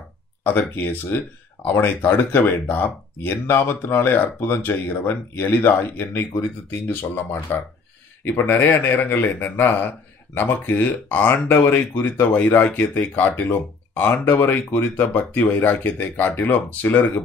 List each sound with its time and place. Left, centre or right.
0.4 s speech: left